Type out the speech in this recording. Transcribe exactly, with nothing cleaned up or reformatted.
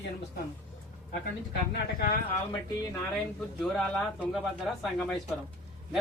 జన్మస్థానం. అక్కడి నుంచి కర్ణాటక, ఆల్మట్టి, నారాయణపూర్, జూరాల, తుంగభద్ర, సంగమేశ్వరం.